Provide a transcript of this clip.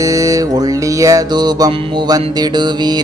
ஒள்ளிய தூபம் உவந்திடுவீர்.